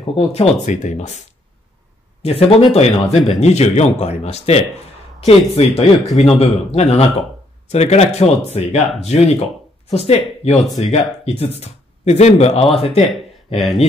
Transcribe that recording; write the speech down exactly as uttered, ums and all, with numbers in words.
ここを胸椎と言います。で、背骨というのは全部でにじゅうよんこありまして、頸椎という首の部分がななこ、それから胸椎がじゅうにこ、そして腰椎がいつつと。で、全部合わせて、えー、に